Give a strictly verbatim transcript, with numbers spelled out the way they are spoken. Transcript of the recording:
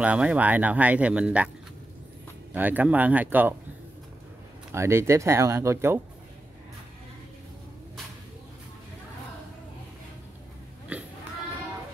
Là mấy bài nào hay thì mình đặt. Rồi cảm ơn hai cô. Rồi đi tiếp theo nha cô chú.